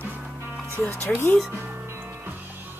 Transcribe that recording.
See those turkeys?